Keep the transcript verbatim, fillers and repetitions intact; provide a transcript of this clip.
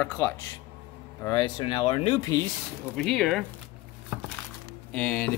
Our clutch. All right, so now our new piece over here, and